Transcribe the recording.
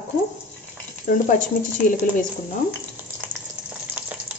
2 పచ్చిమిర్చి చీలికలు వేసుకుందాం.